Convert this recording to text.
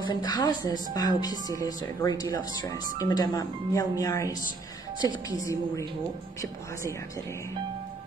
Often causes ဘာကိုဖြစ်စေလဲဆိုရင် great deal of stress အင်မတန်မှမြောက်များတဲ့စိတ်ဖိစီးမှုတွေကိုဖြစ်ပွားစေတာဖြစ်တယ်။